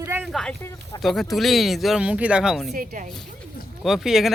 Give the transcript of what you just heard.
তোকে তুলিনি, তোর মুখই দেখাবো নি। সেটাই। কফি এখানে।